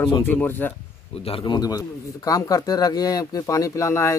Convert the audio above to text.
मुक्ति मोर्चा झारखंड मुक्ति मोर्चा काम करते रहिए कि पानी पिलाना है।